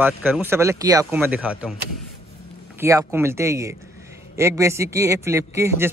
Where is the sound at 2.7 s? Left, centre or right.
Centre.